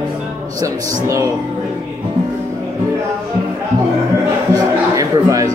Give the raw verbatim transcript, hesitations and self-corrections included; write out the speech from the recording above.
Something slow. Improvise.